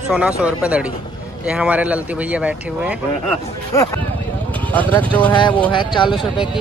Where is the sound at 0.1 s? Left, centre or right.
Centre.